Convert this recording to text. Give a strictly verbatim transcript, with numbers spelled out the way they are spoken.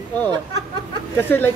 Oo. Kasi like.